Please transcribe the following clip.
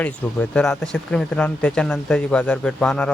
रुपये. तर आता शेतकरी मित्रांनो, त्याच्यानंतर जी बाजारपेठ पाहणार.